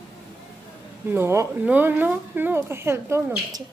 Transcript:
No, no, no, no, ka help dawn lo che.